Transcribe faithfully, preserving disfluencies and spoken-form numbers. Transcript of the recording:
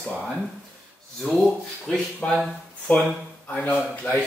Bahn, so spricht man von einer Gleichung.